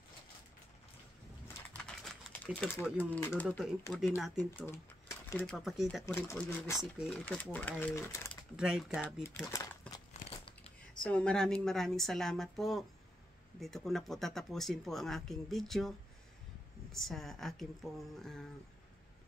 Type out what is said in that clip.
Ito po yung lulutuin po din natin to. Pero papakita ko rin po yung recipe. Ito po ay dried gabi po. So maraming maraming salamat po. Dito ko na po tatapusin po ang aking video sa aking pong